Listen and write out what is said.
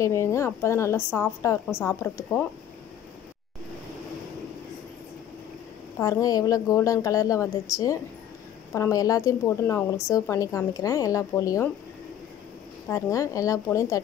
வைங்க, அப்போ தான் நல்லா சாஃப்டாக இருக்கும் சாப்பிட்றதுக்கும். பாருங்கள் எவ்வளோ கோல்டன் கலரில் வந்துச்சு. இப்போ நம்ம எல்லாத்தையும் போட்டு நான் உங்களுக்கு சர்வ் பண்ணி காமிக்கிறேன் எல்லா போலியும். பாருங்கள் எல்லா போலியும்.